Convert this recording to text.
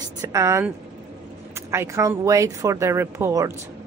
And I can't wait for the report.